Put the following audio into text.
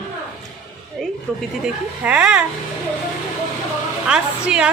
এই প্রকৃতি দেখি। হ্যাঁ, আসছি।